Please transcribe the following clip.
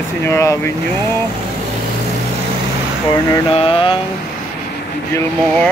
Senior Avenue, corner ng Gilmore.